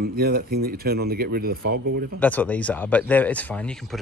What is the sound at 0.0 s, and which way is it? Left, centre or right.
Speech, right.